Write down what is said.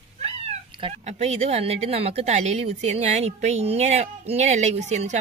അപ്പൊ ഇത് വന്നിട്ട് നമുക്ക് തലയിൽ യൂസ് ചെയ്യുന്ന, ഞാനിപ്പോൾ ഇങ്ങനെയല്ല യൂസ് ചെയ്യുന്നത്.